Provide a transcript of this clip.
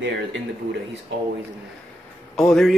There in the Buddha, he's always in there. Oh, there he